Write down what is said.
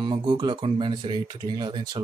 நம்ம Google account manager 8 இருக்கு இல்லைங்களா, அதை இன்ஸ்டால்.